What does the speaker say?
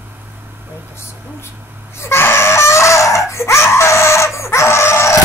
Wait a second.